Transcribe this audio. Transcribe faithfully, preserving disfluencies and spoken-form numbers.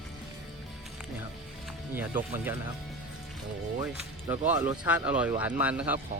นี่ครับเนี่ยดกเหมือนกันนะครับ โอ้ยแล้วก็รสชาติอร่อยหวานมันนะครับของ